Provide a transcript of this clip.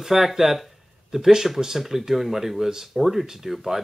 The fact that the bishop was simply doing what he was ordered to do by